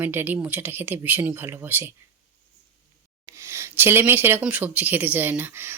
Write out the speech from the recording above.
Daddy মোচাটা খেতে ভীষণই ভালোবাসে। ছেলে মেয়ে সেরকম সবজি খেতে চায় না।